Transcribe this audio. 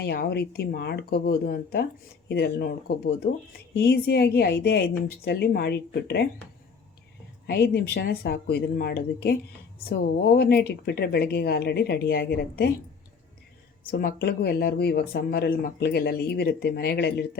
ಯಾವ ರೀತಿ ಮಾಡ್ಕೋಬೋದು ಅಂತ ಇದರಲ್ಲಿ ನೋಡ್ಕೋಬೋದು. ಈಸಿಯಾಗಿ 5 5 ನಿಮಿಷದಲ್ಲಿ ಮಾಡಿಟ್ಬಿಟ್ರೆ, 5 ನಿಮಿಷನೇ ಸಾಕು ಇದನ್ನು ಮಾಡೋದಕ್ಕೆ. So over night ಇಟ್ಬಿಟ್ರೆ ಬೆಳಗ್ಗೆಗೆ ಆಲ್ರೆಡಿ ರೆಡಿಯಾಗಿರುತ್ತೆ. ಸೊ ಮಕ್ಳಿಗೂ ಎಲ್ಲರಿಗೂ ಇವಾಗ ಸಮ್ಮರಲ್ಲಿ ಮಕ್ಳಿಗೆಲ್ಲ ಲೀವ್ ಇರುತ್ತೆ, ಮನೆಗಳಲ್ಲಿರ್ತಾರೆ.